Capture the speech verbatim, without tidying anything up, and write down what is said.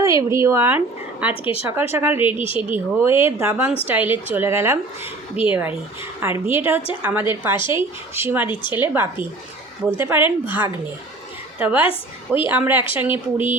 Everyone, আজকে সকাল সকাল রেডি সেডি হয়ে দাবাং স্টাইলে চলে গেলাম বিয়েবাড়ি। আর বিয়েটা হচ্ছে আমাদের পাশেই সীমাদির ছেলে বাপি, বলতে পারেন ভাগ্নে। তা বাস ওই আমরা একসঙ্গে পুরী।